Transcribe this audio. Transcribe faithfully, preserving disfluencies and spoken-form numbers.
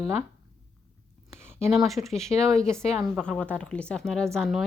এনে আমার শুটকি শিরা হয়ে গেছে, আমি বাখার কথা খুলিছি, আপনারা জানোই।